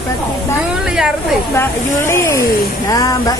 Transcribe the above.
Yuliarti. Mbak Yuli. Nah, Mbak.